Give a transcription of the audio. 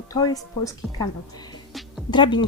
To jest polski kanał.